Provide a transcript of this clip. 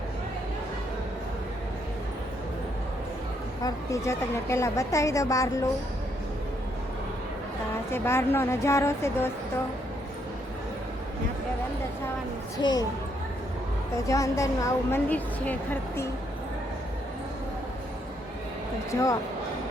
ફરતી જો તમને પહેલાં બતાવી દો બહારલું. તો આ છે બહારનો નજારો છે દોસ્તો. ને આપણે હવે અંદર જવાનું છે. તો જો અંદરનું આવું મંદિર છે ફરતી. તો જો.